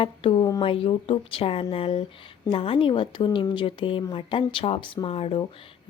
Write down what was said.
To my YouTube channel. ನಾನಿವತ್ತು ನಿಮ್ಮ ಜೊತೆ ಮಟನ್ ಚಾಪ್ಸ್ ಮಾಡೋ.